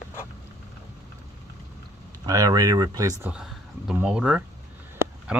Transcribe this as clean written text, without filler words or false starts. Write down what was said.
I already replaced the motor. I don't